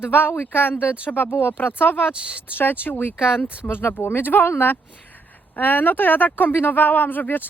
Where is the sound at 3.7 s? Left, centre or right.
Left.